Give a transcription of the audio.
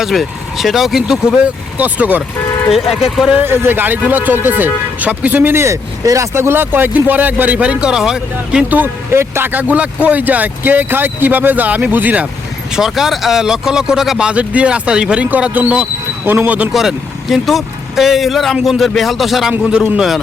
আসবে সেটাও কিন্তু খুবই কষ্টকর। এক এক করে এই যে গাড়িগুলো চলতেছে, সব কিছু মিলিয়ে এই রাস্তাগুলো কয়েকদিন পরে একবার রিপেয়ারিং করা হয়, কিন্তু এই টাকাগুলো কই যায়, কে খায়, কিভাবে যায় আমি বুঝি না। সরকার লক্ষ লক্ষ টাকা বাজেট দিয়ে রাস্তা রিপেয়ারিং করার জন্য অনুমোদন করেন, কিন্তু এই হলো রামগঞ্জের বেহাল দশা, রামগঞ্জের উন্নয়ন।